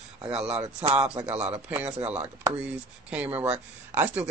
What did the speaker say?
I got a lot of tops. I got a lot of pants. I got a lot of capris. Can't remember. I still